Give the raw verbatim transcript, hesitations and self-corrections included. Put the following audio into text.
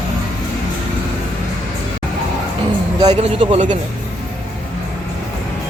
যা, এখানে জুতো খোলো, এখানে।